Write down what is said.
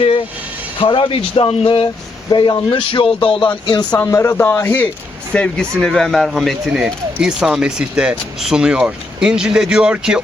Kara vicdanlı ve yanlış yolda olan insanlara dahi sevgisini ve merhametini İsa Mesih'te sunuyor. İncil'de diyor ki.